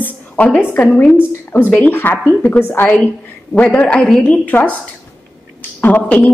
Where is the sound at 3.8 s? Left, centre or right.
Centre.